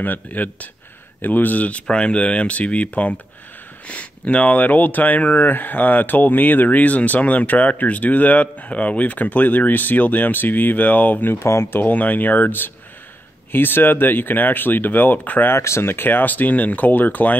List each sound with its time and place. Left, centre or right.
0.0 s speech: left
15.5 s speech: left